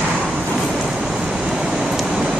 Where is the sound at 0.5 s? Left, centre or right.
Centre.